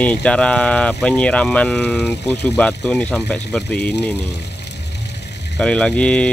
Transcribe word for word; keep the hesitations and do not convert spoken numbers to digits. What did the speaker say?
Cara penyiraman pusu batu nih sampai seperti ini nih. Sekali lagi.